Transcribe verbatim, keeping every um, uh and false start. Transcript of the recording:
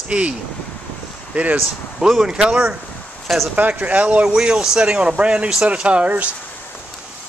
E. It is blue in color, has a factory alloy wheel setting on a brand new set of tires.